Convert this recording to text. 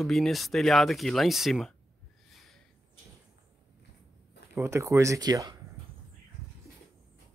Subir nesse telhado aqui, lá em cima. Outra coisa aqui, ó.